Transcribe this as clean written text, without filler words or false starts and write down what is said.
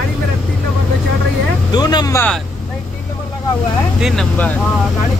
गाड़ी मेरा 3 नंबर में चल रही है। 2 नंबर नहीं, 3 नंबर लगा हुआ है। 3 नंबर। हाँ, गाड़ी।